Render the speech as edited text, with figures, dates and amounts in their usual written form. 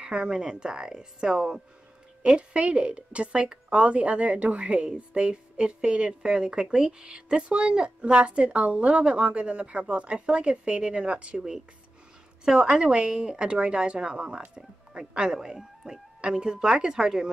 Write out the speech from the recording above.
Permanent dye. So it faded just like all the other Adores. It faded fairly quickly. This one lasted a little bit longer than the purples. I feel like it faded in about 2 weeks. So either way, Adore dyes are not long lasting. Like either way, like I mean, because black is hard to remove.